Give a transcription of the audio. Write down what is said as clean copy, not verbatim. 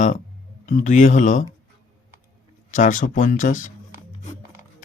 দুইয়ে হলো 450।